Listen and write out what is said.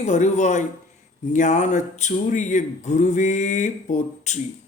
வருவாய் ஞானச் சூரிய குருவே போற்றி.